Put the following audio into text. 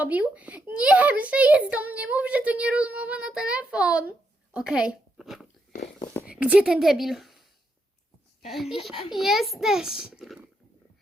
Nie, przyjedź do mnie, mów, że to nie rozmowa na telefon. Okej. Gdzie ten debil? Jesteś.